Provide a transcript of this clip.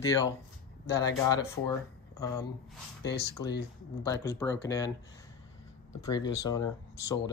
Deal that I got it for. Basically, the bike was broken in. The previous owner sold